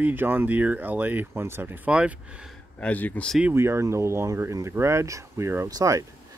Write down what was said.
John Deere LA175. As you can see, we are no longer in the garage, we are outside.